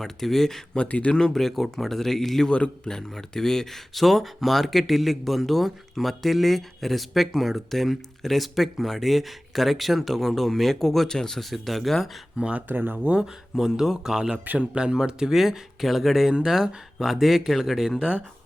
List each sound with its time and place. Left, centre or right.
0.0 s speech: centre
0.8 s speech: left
1.3 s speech: centre
3.9 s speech: centre
12.4 s speech: right
12.6 s speech: right
13.6 s speech: centre
14.3 s speech: right
14.8 s speech: right